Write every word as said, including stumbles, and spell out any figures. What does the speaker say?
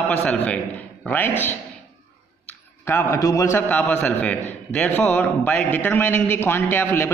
Copper sulfate, right? two moles of copper sulfate. Therefore, by determining the quantity of